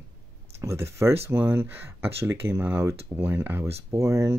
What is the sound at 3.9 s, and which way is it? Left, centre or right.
Speech, right.